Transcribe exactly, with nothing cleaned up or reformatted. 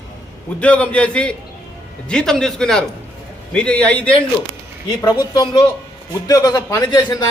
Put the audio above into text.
ఉద్యోగం చేసి జీతం తీసుకున్నారు. మీరు ఈ ఐదేండ్లు ఈ ప్రభుత్వంలో ఉద్యోగ పనిచేసిన.